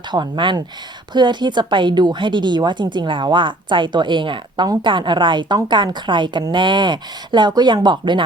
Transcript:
ถอนมั่น เพื่อที่จะไปดูให้ดีๆว่าจริง ๆ แล้วอะใจตัวเองอะต้องการอะไรต้องการใครกันแน่ แล้วก็ยังบอกด้วยนะ